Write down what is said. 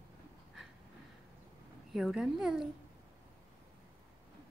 Yoda and Lily.